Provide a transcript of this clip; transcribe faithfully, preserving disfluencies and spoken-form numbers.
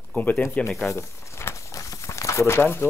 Competencia mercado. Por lo tanto,